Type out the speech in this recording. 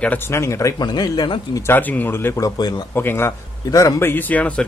கிடச்சுன்னா நீங்கள் ட்ரை பண்ணுங்க, இல்லைன்னா நீங்கள் சார்ஜிங் மோடுலேயே கூட போயிடலாம். ஓகேங்களா? இதான் ரொம்ப ஈஸியான.